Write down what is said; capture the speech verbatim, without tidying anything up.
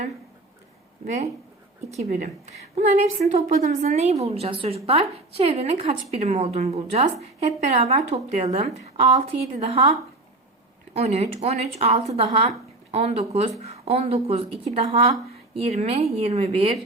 Ve iki birim. Bunların hepsini topladığımızda neyi bulacağız çocuklar? Çevrenin kaç birim olduğunu bulacağız. Hep beraber toplayalım. altı, yedi daha on üç, on üç, altı daha on dokuz, on dokuz, iki daha yirmi, yirmi bir.